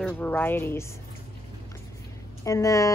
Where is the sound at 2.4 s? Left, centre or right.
Centre.